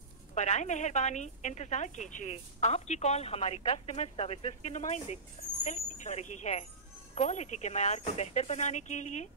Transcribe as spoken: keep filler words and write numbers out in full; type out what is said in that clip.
बराए मेहरबानी इंतजार कीजिए, आपकी कॉल हमारे कस्टमर सर्विसेज के नुमाइंदे जा रही है। क्वालिटी के मयार को बेहतर बनाने के लिए।